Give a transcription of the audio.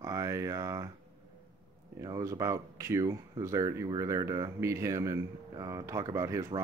You know, it was about Q. It was there. We were there to meet him and talk about his.